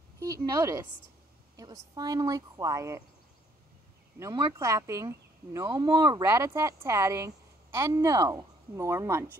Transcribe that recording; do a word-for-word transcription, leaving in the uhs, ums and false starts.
Pete noticed it was finally quiet. No more clapping, no more rat-a-tat-tatting, and no more munching.